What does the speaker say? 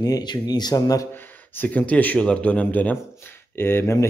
Niye? Çünkü insanlar sıkıntı yaşıyorlar dönem dönem.